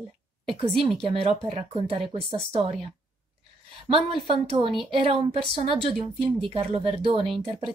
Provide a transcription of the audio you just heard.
E così mi chiamerò per raccontare questa storia. Manuel Fantoni era un personaggio di un film di Carlo Verdone interpretato.